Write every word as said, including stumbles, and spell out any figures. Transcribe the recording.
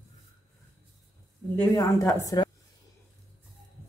الملاوي عندها أسرار.